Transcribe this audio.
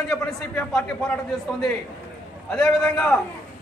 చెప్పని CPM party పోరాటం చేస్తుంది. అదేవిధంగా.